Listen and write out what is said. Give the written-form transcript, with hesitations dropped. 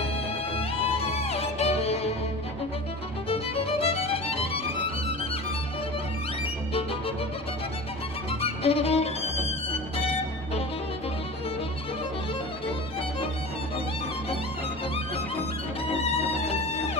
(no speech)